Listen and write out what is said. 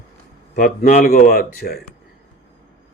14వ అధ్యాయం.